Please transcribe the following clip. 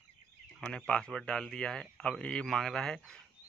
हमने पासवर्ड डाल दिया है। अब ये मांग रहा है।